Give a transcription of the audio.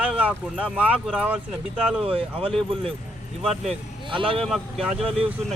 కాకుండా మాకు రావాల్సిన జీతాలు అవైలబుల్ లేవు, ఇవ్వట్లేదు. అలాగే మాకు క్యాజువల్ లీవ్స్ ఉన్నాయి.